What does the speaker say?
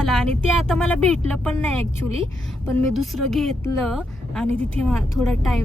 आणि ते आता मला भेटलं पण नाही ॲक्च्युली, पण मी दुसरं घेतलं आणि तिथे थोडा टाइम.